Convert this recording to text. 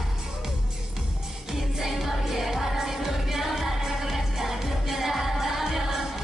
긴 생머리에 바람이 불면 날아갈 것 같지 않은 그녀.